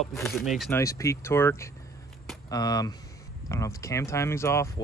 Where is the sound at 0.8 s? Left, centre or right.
Centre.